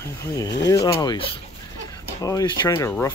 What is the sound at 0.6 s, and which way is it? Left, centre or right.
Speech, centre.